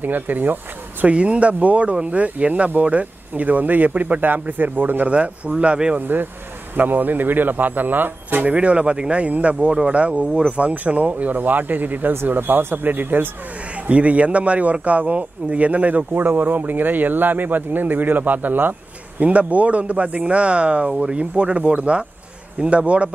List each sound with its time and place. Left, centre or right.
0.0 s speech: right
1.0 s speech: right
5.1 s speech: right
5.9 s speech: right
10.7 s speech: right
13.8 s speech: right
19.2 s speech: right